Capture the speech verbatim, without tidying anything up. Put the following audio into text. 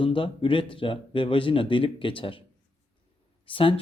Üretra ve vajina delip geçer. Saint.